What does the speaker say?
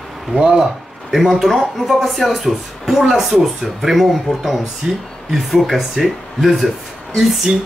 Voilà. Et maintenant, on va passer à la sauce. Pour la sauce, vraiment important aussi, il faut casser les œufs. Ici,